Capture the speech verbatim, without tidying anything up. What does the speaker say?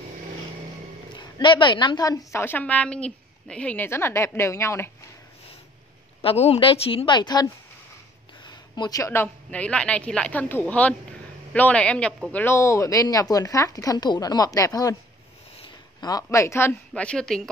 đê bảy năm thân sáu trăm ba mươi nghìn. Đấy, hình này rất là đẹp, đều nhau này. Và cuối cùng đê chín bảy thân một triệu đồng. Đấy, loại này thì loại thân thủ hơn. Lô này em nhập của cái lô ở bên nhà vườn khác thì thân thủ nó mập đẹp hơn. Đó, bảy thân và chưa tính.